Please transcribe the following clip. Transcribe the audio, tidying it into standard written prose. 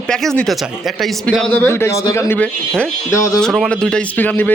Package নিতে চাই, একটা স্পিকার, দেওয়া যাবে, দেওয়া দুইটা স্পিকার যাবে। নিবে, হ্যাঁ। দেওয়া যাবে। ছোট মানে দুইটা স্পিকার নিবে।